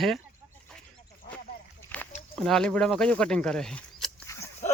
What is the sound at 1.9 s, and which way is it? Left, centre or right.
Snake, centre.